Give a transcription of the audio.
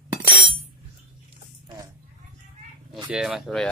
Nah, ini dia Mas Bro ya.